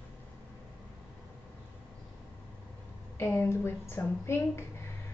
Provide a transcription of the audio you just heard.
And with some pink.